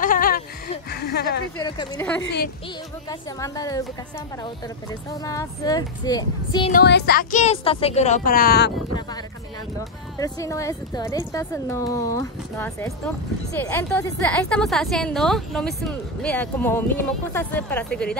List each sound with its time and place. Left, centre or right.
0.0 s a sound: left
0.8 s speech: left
1.6 s speech: centre
2.2 s speech: left
3.1 s speech: centre
5.1 s speech: centre
6.7 s speech: left
9.8 s a woman's voice: centre